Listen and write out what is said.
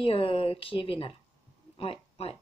qui est vénale. Ouais.